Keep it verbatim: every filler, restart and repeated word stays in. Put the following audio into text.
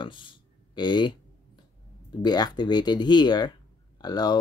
Okay, to be activated here, allow.